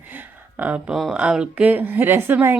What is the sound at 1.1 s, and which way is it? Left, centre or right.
Speech, centre.